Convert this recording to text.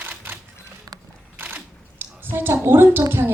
살짝 오른쪽 향해.